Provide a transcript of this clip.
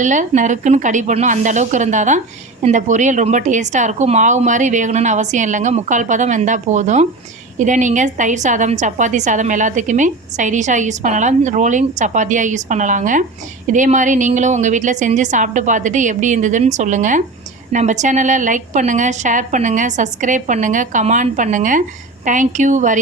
நறுக்குன்னு கடி பண்ணணும். அந்த அளவுக்கு இருந்தால் தான் இந்த பொரியல் ரொம்ப டேஸ்ட்டாக இருக்கும். மாவு மாதிரி வேகணும்னு அவசியம் இல்லைங்க. முக்கால் பதம் வெந்தால் போதும். இதை நீங்கள் தயிர் சாதம், சப்பாத்தி சாதம் எல்லாத்துக்குமே சைடிஷாக யூஸ் பண்ணலாம். ரோலிங் சப்பாத்தியாக யூஸ் பண்ணலாங்க. இதே மாதிரி நீங்களும் உங்கள் வீட்டில் செஞ்சு சாப்பிட்டு பார்த்துட்டு எப்படி இருந்ததுன்னு சொல்லுங்கள். நம்ம சேனலை லைக் பண்ணுங்கள், ஷேர் பண்ணுங்கள், சப்ஸ்கிரைப் பண்ணுங்கள், கமெண்ட் பண்ணுங்கள். Thank you very.